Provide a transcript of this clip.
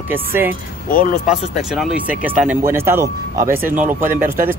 Que sé o los paso inspeccionando y sé que están en buen estado. A veces no lo pueden ver ustedes.